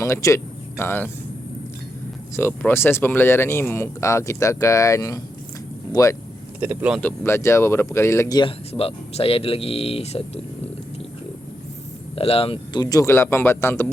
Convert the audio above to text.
Mengecut. So proses pembelajaran ni kita akan buat, kita ada peluang untuk belajar beberapa kali lagi lah, sebab saya ada lagi 1, 2, 3, dalam 7 ke 8 batang tebu.